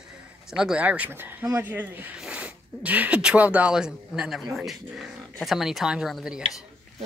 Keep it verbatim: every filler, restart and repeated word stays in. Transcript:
It's an ugly Irishman. How much is he? Twelve dollars and no, never mind. That's how many times are on the videos.